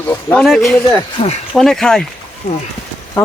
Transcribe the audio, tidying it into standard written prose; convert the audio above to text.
অনেক অনেক হাই।